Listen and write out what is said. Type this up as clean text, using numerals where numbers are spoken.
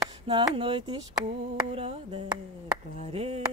Na noite escura der clareza.